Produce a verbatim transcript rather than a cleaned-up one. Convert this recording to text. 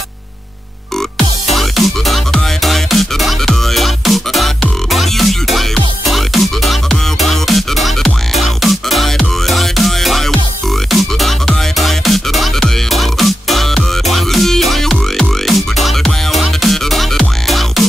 (no speech)